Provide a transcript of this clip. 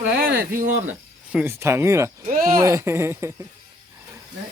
แล้วเนี่ยที่งอบน่ะ ถังนี่เหรอ เออ ไม่